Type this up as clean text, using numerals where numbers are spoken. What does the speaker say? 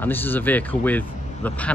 And this is a vehicle with the